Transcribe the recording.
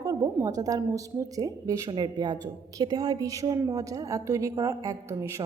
করব মজাদার মুচমুচে বেসনের পেঁয়াজু। খেতে হয় ভীষণ মজা আর তৈরি করা একদমই সহজ।